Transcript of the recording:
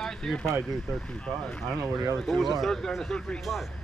You could probably do 13-5. I don't know where the other two are. Who was the third guy in the 13-5?